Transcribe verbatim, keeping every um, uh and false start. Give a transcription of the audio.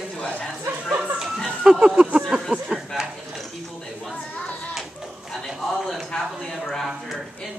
Into a handsome prince, and all the servants turned back into the people they once were. And they all lived happily ever after in.